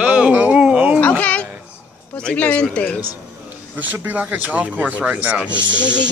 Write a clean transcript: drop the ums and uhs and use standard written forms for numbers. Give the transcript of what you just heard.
Oh. Okay. Posiblemente. This should be like a golf course right now.